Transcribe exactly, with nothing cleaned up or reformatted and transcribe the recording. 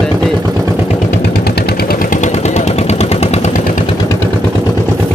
Tendi.